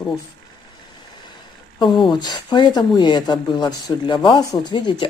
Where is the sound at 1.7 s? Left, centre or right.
Centre.